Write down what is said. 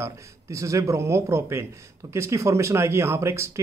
This is a bromopropane. तो किसकी formation आएगी यहाँ पर? एक